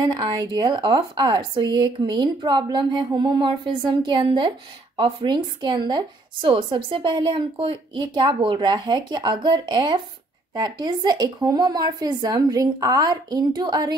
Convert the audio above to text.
An ideal of R. So ये एक main problem है होमोमॉर्फिज्म के अंदर, ऑफ रिंग्स के अंदर। सो सबसे पहले हमको ये क्या बोल रहा है कि अगर F that is एक homomorphism ring R into a ring।